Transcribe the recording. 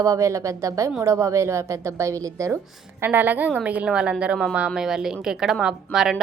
బాబాయ్ వాళ్ళ పెద్ద అబ్బాయి, మూడో బాబాయ్ వాళ్ళ పెద్ద అబ్బాయి వీళ్ళిద్దరు. అండ్ అలాగే ఇంకా మిగిలిన వాళ్ళందరూ మా మామయ్య వాళ్ళు. ఇంకా ఇక్కడ మా రెండో.